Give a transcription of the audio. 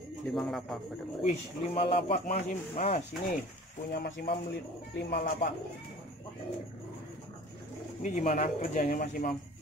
5 lapak pada. Wih, 5 lapak Mas Mas, ini punya Mas Imam 5 lapak. Ini gimana kerjanya Mas Imam?